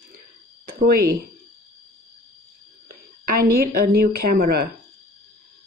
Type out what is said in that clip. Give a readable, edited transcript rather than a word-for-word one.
3. I need a new camera.